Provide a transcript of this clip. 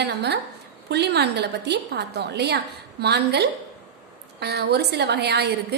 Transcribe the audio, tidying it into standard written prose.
நம்ம புள்ளிமான்களை பற்றி பார்த்தோம் இல்லையா? மான்கள் ஒரு சில வகையாக இருக்கு.